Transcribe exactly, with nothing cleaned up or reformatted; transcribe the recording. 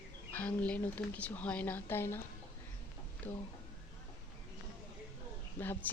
ভাঙলে নতুন কিছু হয় না, তাই না? তো ভাবছি।